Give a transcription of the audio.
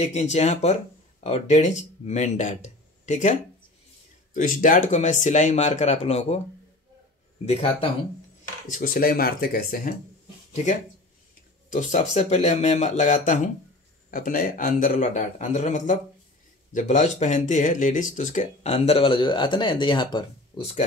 1 inch यहाँ पर और 1.5 inch main dart, ठीक है। तो इस डाट को मैं सिलाई मारकर आप लोगों को दिखाता हूँ इसको सिलाई मारते कैसे हैं, ठीक है। तो सबसे पहले मैं लगाता हूँ अपने अंदर वाला डाट। अंदर वाला मतलब जब ब्लाउज पहनती है लेडीज तो उसके अंदर वाला जो आता है ना यहाँ पर, उसका।